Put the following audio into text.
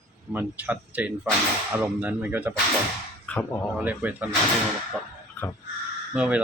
มันชัดเจนฟังอารมณ์นั้นมันก็จะปรากฏ ครับอ๋อ เราเรียกเวทนาที่มันปรากฏ ครับ เมื่อเวลา